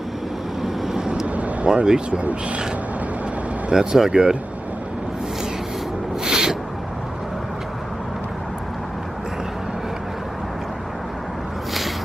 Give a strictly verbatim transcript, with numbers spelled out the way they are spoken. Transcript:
Why are these folks? That's not good.